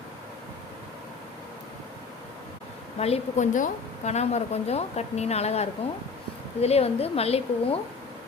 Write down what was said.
மல்லிகைப்பூ கொஞ்சம் கனகாமரம் கொஞ்சம் கட்டினீங்கன்னா அழகாக இருக்கும். இதிலே வந்து மல்லிகைப்பூவும்.